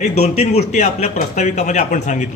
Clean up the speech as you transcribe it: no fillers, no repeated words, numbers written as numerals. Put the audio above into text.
एक दोन तीन गोष्टी आपल्या प्रस्ताविकामध्ये आपण सांगितल्या.